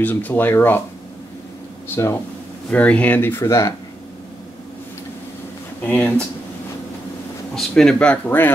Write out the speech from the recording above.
Use them to layer up. So very handy for that. And I'll spin it back around.